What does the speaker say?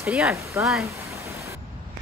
Video. Bye.